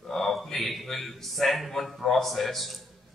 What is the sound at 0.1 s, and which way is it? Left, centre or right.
A man's voice, centre.